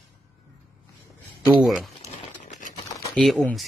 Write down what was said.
Tul. Hi ung.